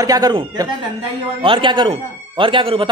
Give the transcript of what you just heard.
क्या करूं? और क्या करूं? और क्या करूं? बताओ।